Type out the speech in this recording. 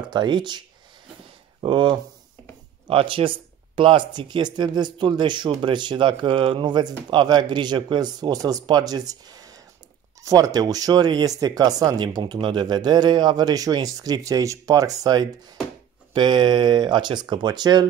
Aici. Acest plastic este destul de șubred și dacă nu veți avea grijă cu el, o să-l spargeți foarte ușor. Este casant din punctul meu de vedere. Are și o inscripție aici, Parkside, pe acest căpăcel.